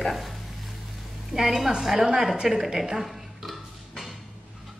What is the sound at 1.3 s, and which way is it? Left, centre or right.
A woman's voice, centre.